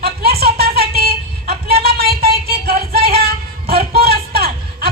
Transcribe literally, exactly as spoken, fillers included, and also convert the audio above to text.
आपल्या स्वतःसाठी. आपल्याला माहित आहे की गरजा ह्या भरपूर असतात.